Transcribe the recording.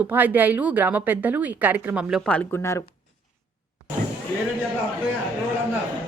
ఉపాధ్యాయులు, గ్రామ పెద్దలు ఈ కార్యక్రమంలో పాల్గొన్నారు.